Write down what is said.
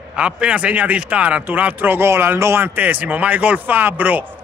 Ha appena segnato il Taranto, un altro gol al 90°, Michael Fabbro.